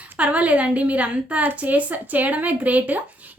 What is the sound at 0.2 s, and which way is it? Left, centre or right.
A woman's voice, right.